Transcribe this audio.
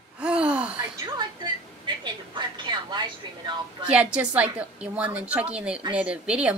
I do like the second webcam live stream and all, but Yeah, just like the one that Chucky in the video.